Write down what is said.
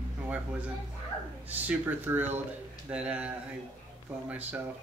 My wife wasn't super thrilled that I bought myself.